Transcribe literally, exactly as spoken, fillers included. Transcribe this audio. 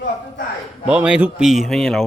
รอบสุดท้าย บ่ไม่ทุกปีไม่ใช่เรา